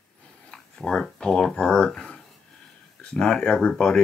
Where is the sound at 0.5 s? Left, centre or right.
Centre.